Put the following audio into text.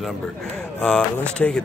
Number. Let's take it.